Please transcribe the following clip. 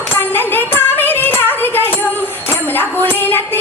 കണ്ണന്റെ കാമിനി രാധികയും യമുന കുലീനത്തിൽ.